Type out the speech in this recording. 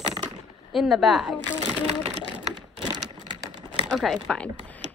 In the bag. Okay, fine.